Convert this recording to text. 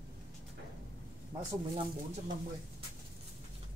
Mã số 15 450.